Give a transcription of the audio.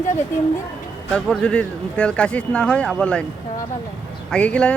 যাবে 3 দিন। তারপর যদি তেল কাশিস না হয় আবার লাইন। হ্যাঁ, আবার লাইন। আগে কি লাইন?